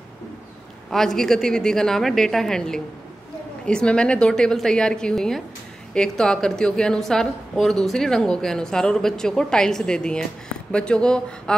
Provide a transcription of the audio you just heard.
आज की गतिविधि का नाम है डेटा हैंडलिंग। इसमें मैंने दो टेबल तैयार की हुई हैं, एक तो आकृतियों के अनुसार और दूसरी रंगों के अनुसार, और बच्चों को टाइल्स दे दी हैं। बच्चों को।